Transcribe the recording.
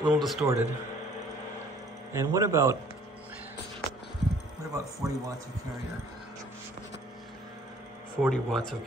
A little distorted. And what about 40 watts of carrier? 40 watts of